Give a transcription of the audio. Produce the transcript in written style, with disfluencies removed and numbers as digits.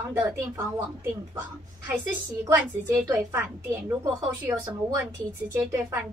的订房网订房，还是习惯直接对饭店。如果后续有什么问题，直接对饭。